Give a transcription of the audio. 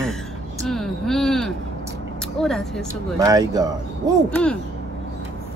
Oh, that tastes so good. My God. Woo.